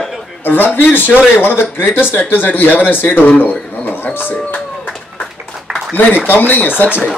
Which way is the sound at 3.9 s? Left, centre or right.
Left.